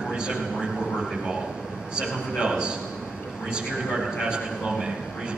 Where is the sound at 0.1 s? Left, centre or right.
Centre.